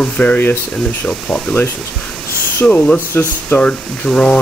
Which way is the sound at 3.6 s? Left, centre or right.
Centre.